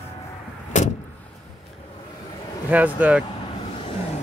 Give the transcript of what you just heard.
It has the